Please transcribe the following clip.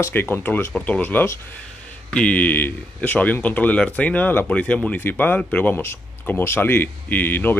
Que hay controles por todos los lados. Y eso, había un control de la Ertzaina, la policía municipal, pero vamos, como salí y no